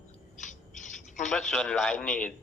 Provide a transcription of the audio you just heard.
มันบ่ส่วนหลายนี่